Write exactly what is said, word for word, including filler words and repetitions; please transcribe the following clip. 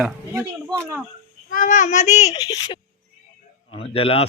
വാ വാ മതി. ആണ്. ജലാ.